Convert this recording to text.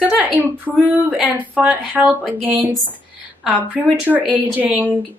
Gonna improve and help against premature aging.